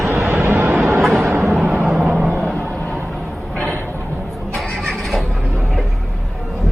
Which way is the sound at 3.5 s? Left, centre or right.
Left.